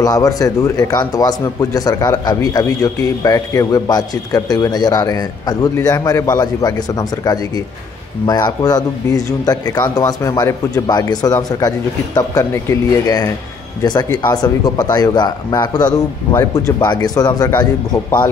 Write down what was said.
Flower से दूर एकांतवास में पूज्य सरकार अभी अभी जो कि बैठ के हुए बातचीत करते हुए नजर आ रहे हैं। अद्भुत लीला है हमारे बालाजी बागेश्वर धाम सरकार जी की। मैं आपको बता दूं 20 जून तक एकांतवास में हमारे पूज्य बागेश्वर धाम सरकार जी जो कि तप करने के लिए गए हैं, जैसा कि आप सभी को पता ही होगा। मैं आपको बता दूं हमारे पूज्य बागेश्वर धाम सरकार जी भोपाल।